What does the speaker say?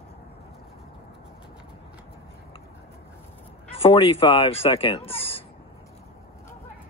45 seconds.